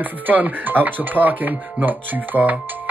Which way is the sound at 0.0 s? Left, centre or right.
Right.